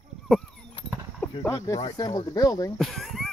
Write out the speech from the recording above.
Not disassembled the building.